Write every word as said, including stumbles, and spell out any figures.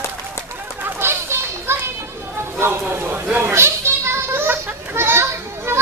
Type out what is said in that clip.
इसके इसके बावजूद।